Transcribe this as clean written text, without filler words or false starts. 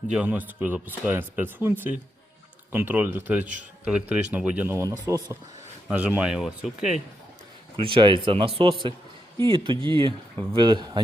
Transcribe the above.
Діагностику запускаємо спецфункції, контроль електрично-водяного насосу. Нажимаю ось ОК, включаються насоси, і тоді.